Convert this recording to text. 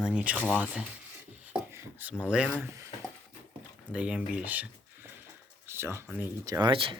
На ніч хватить. З малими даємо більше. Все, вони їдять.